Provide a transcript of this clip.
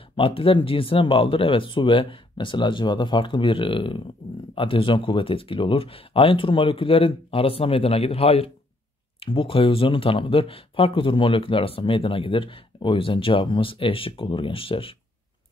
Maddelerin cinsine bağlıdır. Evet, su ve mesela cıvada farklı bir adhezyon kuvveti etkili olur. Aynı tür moleküllerin arasında meydana gelir. Hayır. Bu kohezyonun tanımıdır. Farklı tür moleküller arasında meydana gelir. O yüzden cevabımız E şıkkı olur gençler.